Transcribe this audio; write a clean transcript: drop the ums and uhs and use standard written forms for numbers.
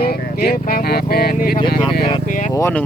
เจ๊บางบัวทองนี่ครับ 758 โอ้หนึ่ง